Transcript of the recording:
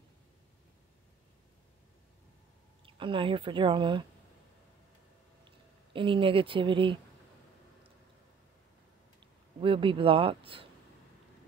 I'm not here for drama. Any negativity will be blocked.